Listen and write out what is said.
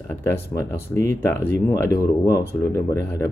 Atas mad asli. Ta'zimu ada huruf waw sebelum dia berhadapan.